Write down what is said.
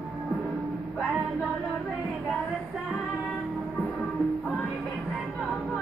Para el dolor de cabeza, hoy me.